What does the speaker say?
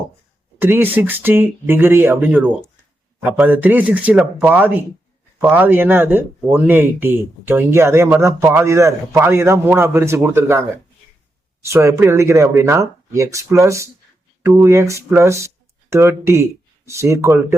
360 degree அப்படின்னு சொல்லுவோம். அப்போ அது 360யில் பாதி, பாதி என்ன அது? 180. ஓகே, இங்கே அதே மாதிரி தான் பாதி தான் இருக்குது. பாதியை தான் மூணாக பிரித்து கொடுத்துருக்காங்க. ஸோ எப்படி எழுதிக்கிறேன் அப்படின்னா, x plus 2x plus 30 equal to.